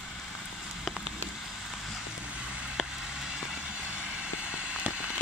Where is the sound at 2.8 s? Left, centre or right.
Centre.